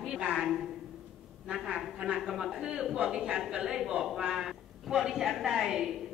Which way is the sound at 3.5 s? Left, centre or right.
Centre.